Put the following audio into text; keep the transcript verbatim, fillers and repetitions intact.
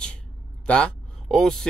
tá? Ou seja,